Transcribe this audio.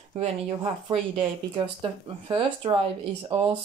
when you have free day, because the first drive is also.